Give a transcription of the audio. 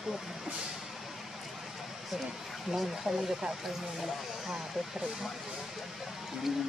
មើលខ្ញុំគេថាទៅមួយថាទៅព្រឹក។